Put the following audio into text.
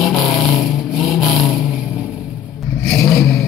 (no speech)